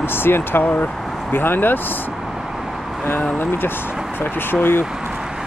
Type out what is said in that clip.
CN Tower behind us. Let me just try to show you.